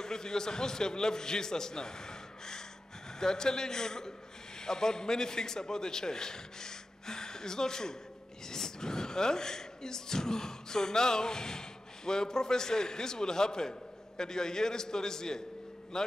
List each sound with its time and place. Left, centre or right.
0.0 s a man's voice: centre